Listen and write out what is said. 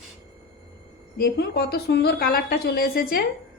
দেখুন কত সুন্দর কালারটা চলে এসেছে।